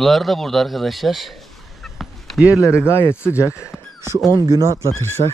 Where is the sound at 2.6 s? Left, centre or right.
Left.